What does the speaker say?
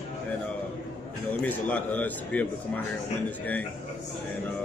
And, you know, it means a lot to us to be able to come out here and win this game. And,